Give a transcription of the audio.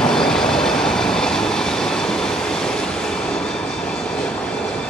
(no speech)